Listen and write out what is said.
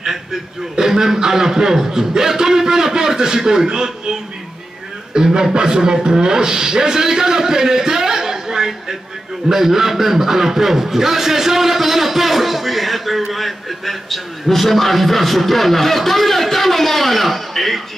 At the door. Et même à la porte. Ekomi mpe na porte sikoyo. Not only near, Et non pas seulement proche, Ezali kaka pene te, but right at the door. Mais là même à la porte. Kasi eza wana mpenza na porte. We have arrived at that time. Nous sommes arrivés à ce temps-là. Tokomi na ntango yango wana.